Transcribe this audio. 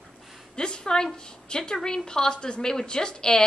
This fine Jiterine pasta is made with just